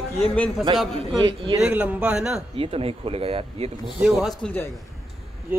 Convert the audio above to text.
ये मेन फसला ये एक लंबा है ना, ये तो नहीं खोलेगा यार, ये तो ये वहाँ से खुल जाएगा। ये।